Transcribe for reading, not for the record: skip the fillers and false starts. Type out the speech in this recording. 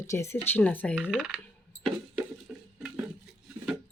వచ్చేసి చిన్న సైజు.